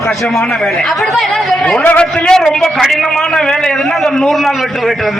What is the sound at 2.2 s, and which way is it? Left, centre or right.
Speech, centre.